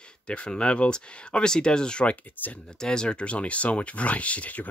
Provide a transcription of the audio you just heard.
Different levels. Obviously, Desert Strike, it's in the desert. There's only so much variety that you're going